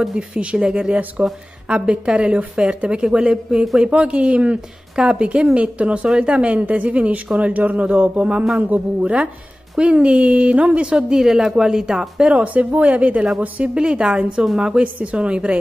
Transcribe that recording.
Difficile che riesco a beccare le offerte, perché quei pochi capi che mettono solitamente si finiscono il giorno dopo, ma manco pure. Quindi non vi so dire la qualità, però se voi avete la possibilità, insomma, questi sono i prezzi.